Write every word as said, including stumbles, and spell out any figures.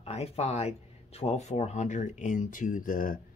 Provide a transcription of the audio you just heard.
i five twelve four hundred into the